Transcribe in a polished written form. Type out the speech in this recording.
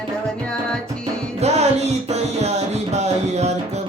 नवन्याची. झाली तयारी बाई अर्क.